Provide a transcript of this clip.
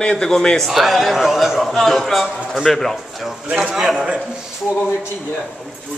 Inte gå miste. Nej, det är bra, det är bra. Ja, det är bra. Men det är bra. Hur länge spelar vi? 2 gånger 10.